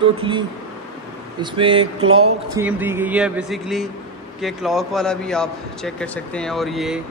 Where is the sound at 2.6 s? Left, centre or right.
Centre.